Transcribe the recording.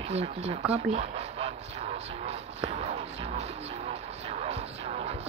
Copy.